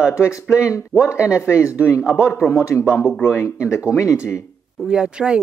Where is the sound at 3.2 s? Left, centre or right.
Left.